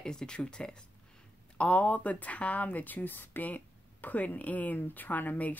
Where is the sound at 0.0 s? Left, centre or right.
Centre.